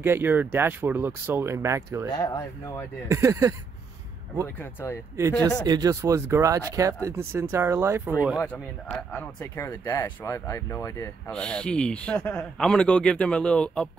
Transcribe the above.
Get your dashboard to look so immaculate? That I have no idea. I really couldn't tell you. It just was garage kept its entire life, or what? Pretty much. I mean, I don't take care of the dash, so I have no idea how that happened. Sheesh. I'm gonna go give them a little up.